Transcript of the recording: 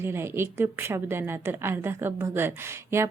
आहे. 1 कप साबुदाणा तर अर्धा कप भगर या.